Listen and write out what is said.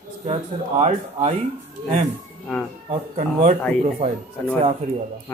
उसके बाद फिर Alt I M और convert to profile, सबसे आखिरी वाला।